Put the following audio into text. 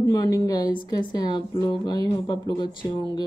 Good morning guys, कैसे हैं आप लोग? I hope आप लोग अच्छे होंगे।